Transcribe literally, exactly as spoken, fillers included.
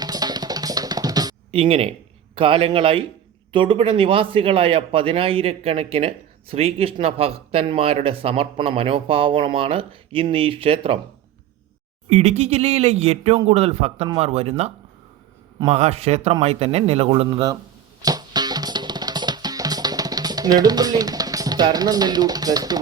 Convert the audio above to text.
ഇങ്ങനെ കാലങ്ങളായി തൊടുപുഴ നിവാസികളായ പതിനായിരക്കണക്കിന് ശ്രീകൃഷ്ണ ഭക്തന്മാരുടെ സമർപ്പണ മനോഭാവമാണ് ഇന്ന് ഈ ക്ഷേത്രം ഇടുക്കി ജില്ലയിലെ ഏറ്റവും കൂടുതൽ ഭക്തന്മാർ വരുന്ന മഹാക്ഷേത്രമായി തന്നെ നിലകൊള്ളുന്നത്. നെടുമ്പള്ളി തരണനെല്ലൂർ ട്രസ്റ്റ്.